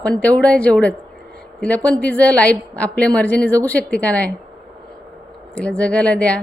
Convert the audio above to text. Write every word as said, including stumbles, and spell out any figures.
पण तेवढं आहे जेवढंच. तिला पण तिचं लाईफ आपल्या मर्जीने जगू शकते का नाही? तिला जगायला द्या.